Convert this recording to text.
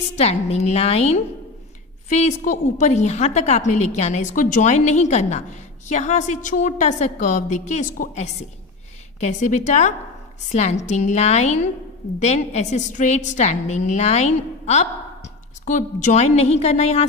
Standing line, फिर इसको ऊपर यहां तक आपने लेके आना है, इसको ज्वाइन नहीं करना, यहां से छोटा सा कर्व देके इसको ऐसे, कैसे बेटा, slanting line, then ऐसे straight standing line up, इसको ज्वाइन नहीं करना यहाँ।